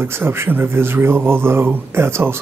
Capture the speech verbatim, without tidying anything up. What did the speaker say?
Exception of Israel, although that's also